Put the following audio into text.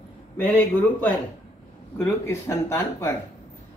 मेरे गुरु पर, गुरु की संतान पर।